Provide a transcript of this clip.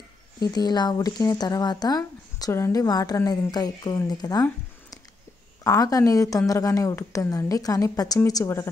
ఇది ఇలా ఉడికిన తర్వాత చూడండి, వాటర్ అనేది ఇంకా ఎక్కువ ఉంది కదా. ఆకు అనేది తొందరగానే ఉడుకుతుందండి, కానీ పచ్చిమిర్చి ఉడక.